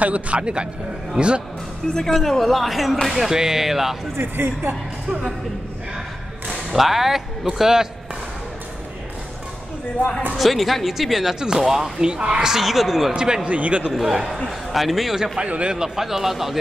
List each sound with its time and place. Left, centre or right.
0.0 s speech: right
0.4 s a woman's voice: right
2.0 s a man's voice: centre
4.2 s speech: right
6.7 s a man's voice: centre
10.3 s speech: centre
11.3 s a man's voice: centre
12.1 s a woman's voice: right
12.4 s speech: centre
13.1 s a woman's voice: centre
13.5 s speech: right
13.9 s a man's voice: centre
15.3 s speech: right
15.7 s a man's voice: centre